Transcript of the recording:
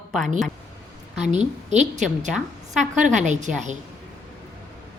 पाणी आणि 1 चमचा साखर घालायची आहे.